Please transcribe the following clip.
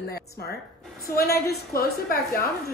Smart. So when I just closed it back down, it